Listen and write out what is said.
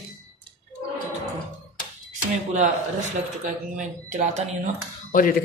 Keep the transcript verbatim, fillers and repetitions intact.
तो देखो इसमें पूरा रस लग चुका है क्योंकि मैं चलाता नहीं हूँ ना। और ये देखो।